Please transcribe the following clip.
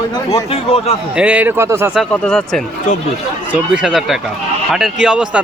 এটা কত চাচা, কত চাচ্ছেন? 24। 24,000 টাকা। হাটের কি অবস্থা?